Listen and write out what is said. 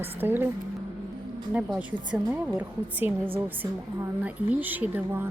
Стилі. Не бачу ціни, вверху ціни зовсім на інші дивани.